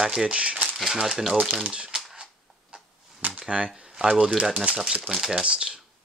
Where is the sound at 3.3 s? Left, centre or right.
Right.